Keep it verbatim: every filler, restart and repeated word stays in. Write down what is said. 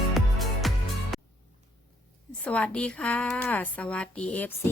สวัสดีค่ะ สวัสดี FC.